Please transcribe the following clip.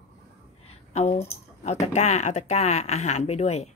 เอาตะกร้าอาหารไปด้วย